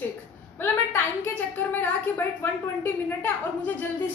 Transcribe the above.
मतलब मैं टाइम के चक्कर में रहा कि भाई 120 मिनट है और मुझे जल्दी।